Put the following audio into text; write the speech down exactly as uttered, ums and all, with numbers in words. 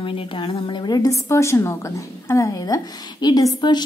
വേണ്ടിയിട്ടാണ് നമ്മളിവിടെ ഡിസ്പേർഷൻ നോക്കുന്നത്. അതായത് ഈ ഡിസ്പേർഷൻ.